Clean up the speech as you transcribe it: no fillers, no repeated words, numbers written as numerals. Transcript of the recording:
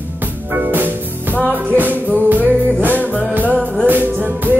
Mocking the way that my love.